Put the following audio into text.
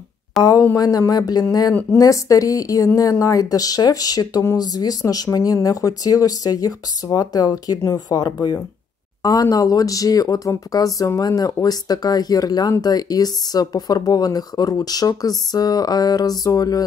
А у мене меблі не старі і не найдешевші, тому, звісно ж, мені не хотілося їх псувати алкідною фарбою. А на лоджії, от вам показую, у мене ось така гірлянда із пофарбованих ручок з аерозолю.